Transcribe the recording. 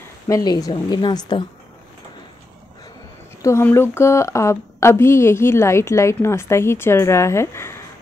मैं ले जाऊंगी नाश्ता। तो हम लोग का अभी यही लाइट लाइट नाश्ता ही चल रहा है।